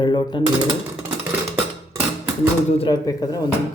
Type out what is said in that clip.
2 ಲೋಟ ನೀರು. ಇನ್ನೂ ಉದುದ್ರಾಗಬೇಕಾದ್ರೆ ಒಂದು.